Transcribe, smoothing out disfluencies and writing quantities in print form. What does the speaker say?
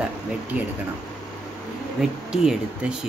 വെട്ടിയെടുക്കണം. വെട്ടിയെടുത്ത.